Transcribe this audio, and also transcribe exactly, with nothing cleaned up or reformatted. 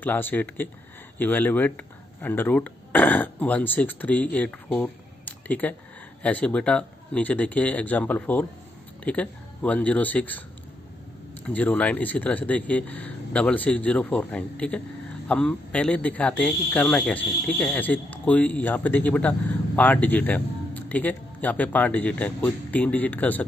Class eight के evaluate under root one six three eight four, ठीक है। ऐसे बेटा नीचे देखिए एग्जाम्पल फोर, ठीक है, one zero six zero nine, इसी तरह से देखिए double six zero four nine, ठीक है। हम पहले दिखाते हैं कि करना कैसे, ठीक है। ऐसे कोई यहाँ पे देखिए बेटा पांच डिजिट है, ठीक है, यहाँ पे पांच डिजिट है, कोई तीन डिजिट कर सकता।